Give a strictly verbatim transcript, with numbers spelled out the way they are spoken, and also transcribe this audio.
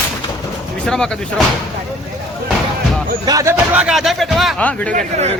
विश्राम का विश्राम. गाद्या पेटवा, गाद्या पेटवा. हा, व्हिडिओ घेतो, व्हिडिओ.